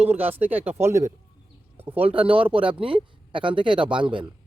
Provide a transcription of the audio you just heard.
ডুমুর গাছ থেকে একটা ফল নেবেন। ফলটা নেওয়ার পরে আপনি এখান থেকে এটা ভাঙবেন।